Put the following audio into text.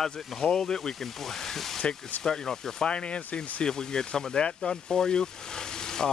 And hold it. We can take start, you know, if you're financing, see if we can get some of that done for you.